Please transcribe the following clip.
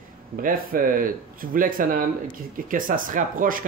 Bref, tu voulais que ça se rapproche.